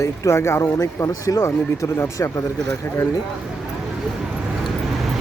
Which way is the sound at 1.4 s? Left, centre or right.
Left.